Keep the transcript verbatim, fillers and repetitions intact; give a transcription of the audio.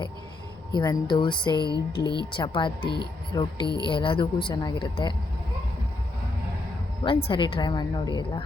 ಇವನ್ ದೋಸೆ, ಇಡ್ಲಿ, ಚಪಾತಿ, ರೊಟ್ಟಿ ಎಲ್ಲದಕ್ಕೂ ಚೆನ್ನಾಗಿರುತ್ತೆ. ಒಂದು ಸರಿ ಟ್ರೈ ಮಾಡಿ ನೋಡಿ ಎಲ್ಲ.